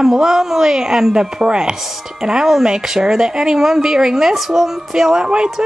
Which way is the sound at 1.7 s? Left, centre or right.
Centre.